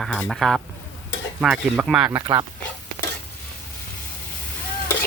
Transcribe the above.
อาหารนะครับ น่ากินมากๆนะครับ